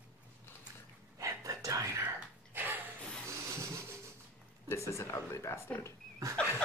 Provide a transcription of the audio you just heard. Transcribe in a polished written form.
At the diner. This is an ugly bastard.